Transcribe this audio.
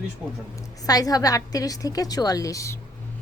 পর্যন্ত। সাইজ হবে 38 থেকে 44।